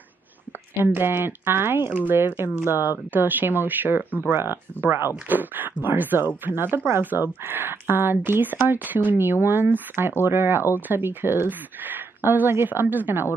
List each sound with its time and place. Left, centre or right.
0.9 s speech: right
5.3 s speech: right